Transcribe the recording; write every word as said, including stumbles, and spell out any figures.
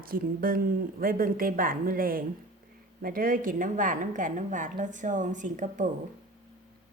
กินเบิ่งไว้เบิ่งเตะบานมื้อแลง มาเด้อกินน้ำหวานนำกันน้ำหวานลอดช่องสิงคโปร์